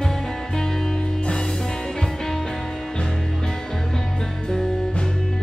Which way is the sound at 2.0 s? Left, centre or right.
Centre.